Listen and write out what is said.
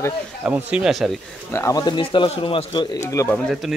এবং সিমিয়া শাড়ি। আমাদের নিচতলা শোরুম আসলে এগুলো পাবেন, যেহেতু।